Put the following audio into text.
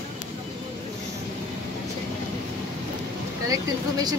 Correct information.